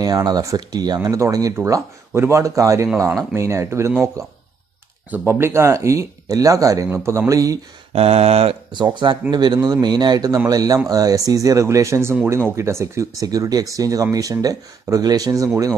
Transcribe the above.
അത് അഫക്റ്റ് ചെയ്യുക, അങ്ങനെ തുടങ്ങിയിട്ടുള്ള ഒരുപാട് കാര്യങ്ങളാണ് മെയിനായിട്ട് ഇവർ നോക്കുക. സോ പബ്ലിക് ഈ എല്ലാ കാര്യങ്ങളും ഇപ്പോൾ നമ്മൾ ഈ സോക്സ് ആക്ടിന് വരുന്നത് മെയിനായിട്ട് നമ്മളെല്ലാം SEC റെഗുലേഷൻസും കൂടി നോക്കിയിട്ട്, സെക്യൂരിറ്റി എക്സ്ചേഞ്ച് കമ്മീഷന്റെ റെഗുലേഷൻസും കൂടി.